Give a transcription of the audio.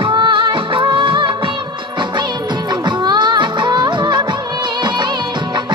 हाथों में, इन हाथों में।